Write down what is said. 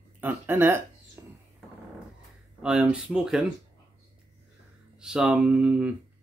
And in it, I am smoking some